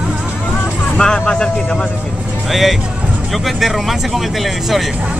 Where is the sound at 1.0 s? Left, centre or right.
Centre.